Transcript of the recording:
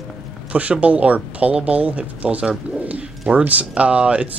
Pushable or pullable, if those are words. It's